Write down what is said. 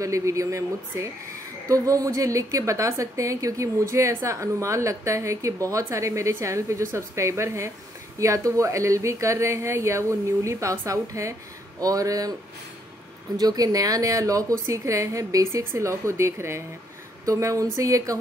वाले वीडियो में मुझसे, तो वो मुझे लिख के बता सकते हैं, क्योंकि मुझे ऐसा अनुमान लगता है कि बहुत सारे मेरे चैनल पे जो सब्सक्राइबर हैं या तो वो LLB कर रहे हैं या वो newly pass out हैं और जो कि नया नया लॉ को सीख रहे हैं, बेसिक से लॉ को देख रहे हैं। तो मैं उनसे ये कहूँ।